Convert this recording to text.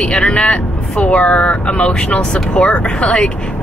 The internet for emotional support. Like,